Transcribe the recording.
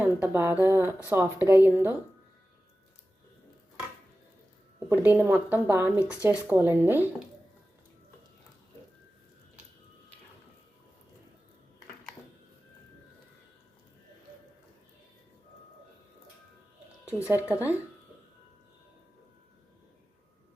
ఎంత బాగా సాఫ్ట్గా అయ్యిందో. ఇప్పుడు దీన్ని మొత్తం బాగా మిక్స్ చేసుకోవాలండి. చూసారు కదా.